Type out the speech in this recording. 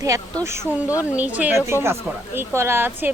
এত সুন্দর, নিচে এরকম ই করা আছে।